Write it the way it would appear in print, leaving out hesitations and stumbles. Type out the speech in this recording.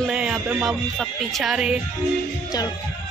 यहाँ पे मामू सब पीछे आ रहे हैं। चलो।